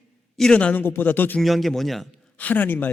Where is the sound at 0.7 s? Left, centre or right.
Left.